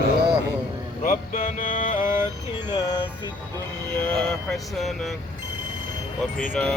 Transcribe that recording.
ربنا آتنا في الدنيا حسنة وفي.